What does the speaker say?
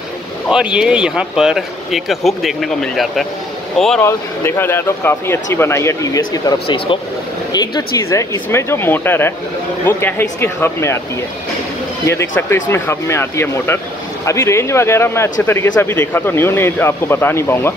और ये यहाँ पर एक हुक देखने को मिल जाता है। ओवरऑल देखा जाए तो काफ़ी अच्छी बनाई है TVS की तरफ से इसको। एक जो चीज़ है इसमें जो मोटर है वो क्या है, इसके हब में आती है। ये देख सकते हो इसमें हब में आती है मोटर। अभी रेंज वगैरह मैं अच्छे तरीके से अभी देखा तो नहीं हूँ, नहीं आपको बता नहीं पाऊँगा।